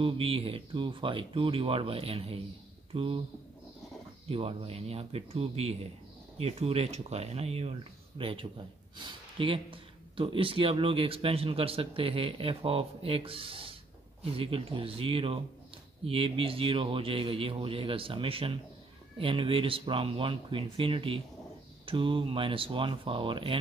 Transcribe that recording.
2b है, 2 5 2 divide by n है, ये 2 divide by N, यहाँ पे 2b है, ये 2 रह चुका है ना, ये रह चुका है, ठीक है। तो इसकी आप लोग एक्सपेंशन कर सकते हैं, f of x is equal to 0, ये भी 0 हो जाएगा, ये हो जाएगा summation n varies from 1 to infinity 2 minus 1 power n।